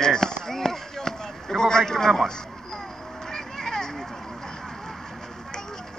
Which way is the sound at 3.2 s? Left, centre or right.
Centre.